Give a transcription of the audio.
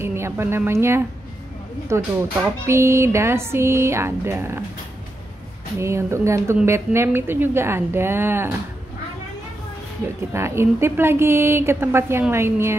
Ini apa namanya? Tuh topi, dasi ada. Nih untuk gantung bedname itu juga ada. Yuk kita intip lagi ke tempat yang lainnya.